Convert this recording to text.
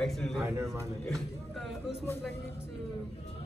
Alright, never mind. Who's most likely to